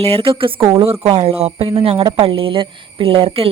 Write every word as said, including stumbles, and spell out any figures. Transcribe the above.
പിള്ളേർക്കൊക്കെ സ്കൂൾ തുറക്കുവാണല്ലോ. അപ്പോൾ ഇന്ന് ഞങ്ങളുടെ പള്ളിയിൽ പിള്ളേർക്ക്.